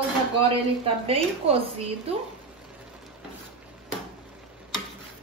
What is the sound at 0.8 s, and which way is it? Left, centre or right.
A woman's voice, centre.